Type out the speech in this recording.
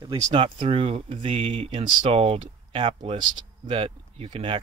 At least not through the installed app list that you can